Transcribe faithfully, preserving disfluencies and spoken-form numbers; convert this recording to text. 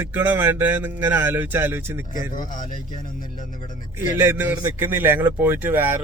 നിക്കണോ വേണ്ടേന്ന് ഇങ്ങനെ ആലോചിച്ച് ആലോചിച്ച് നിക്കായിരുന്നു. ആലോചിക്കാനൊന്നുമില്ലെന്ന് ഇവിടെ. ഇല്ല, ഇന്ന് ഇവിടെ നിക്കുന്നില്ല. ഞങ്ങൾ പോയിട്ട് വേറെ.